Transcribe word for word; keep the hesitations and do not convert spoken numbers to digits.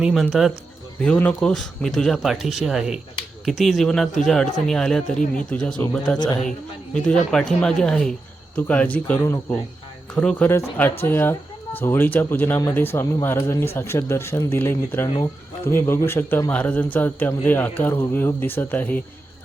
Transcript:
म्हणतात, भिवू नकोस, मी तुझ्या पाठीशी आहे. किती जीवनात तुझ्या अडचणी आल्या तरी मी तुझ्या सोबतच आहे, मी तुझ्या पाठीमागे आहे, तू काळजी करू नको. खरोखरच आजच्या या होळीच्या पूजनामध्ये स्वामी महाराजांनी साक्षात दर्शन दिले. मित्रांनो, तुम्ही बघू शकता महाराजांचा त्यामध्ये आकार हुबेहूब दिसत आहे.